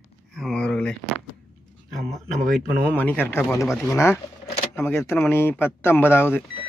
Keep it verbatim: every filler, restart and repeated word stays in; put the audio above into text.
ஆமாம் அவர்களே, ஆமாம், நம்ம வெயிட் பண்ணுவோம். மணி கரெக்டாக இப்போ வந்து பார்த்திங்கன்னா நமக்கு எத்தனை மணி? பத்து ஐம்பதாவது.